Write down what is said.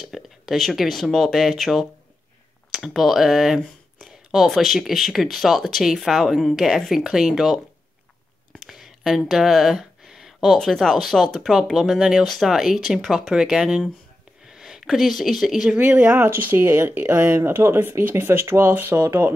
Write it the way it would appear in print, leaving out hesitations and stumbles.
They should give him some more Baytril. But hopefully she could sort the teeth out and get everything cleaned up. And hopefully that'll solve the problem, and then he'll start eating proper again. And because he's a really hard, you see. I don't know if he's my first dwarf, so I don't